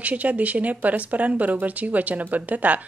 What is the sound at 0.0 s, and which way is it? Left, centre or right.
Speech, right.